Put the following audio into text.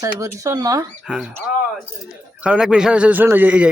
4 ভরি স্বর্ণ। হ্যাঁ, কারণ এক মিনিট, 4.5 স্বর্ণ, এই যে।